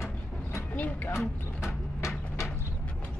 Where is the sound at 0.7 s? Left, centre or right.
Left.